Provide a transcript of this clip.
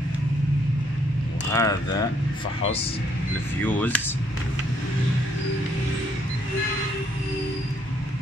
وهذا فحص الفيوز.